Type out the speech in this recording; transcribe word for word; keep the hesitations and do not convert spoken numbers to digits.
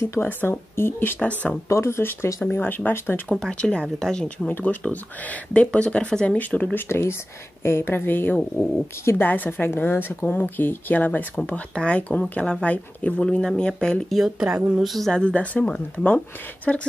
Situação e Estação. Todos os três também eu acho bastante compartilhável, tá, gente? Muito gostoso. Depois eu quero fazer a mistura dos três, é, pra ver o, o que que dá essa fragrância, como que, que ela vai se comportar e como que ela vai evoluir na minha pele. E eu trago nos usados da semana, tá bom? Espero que vocês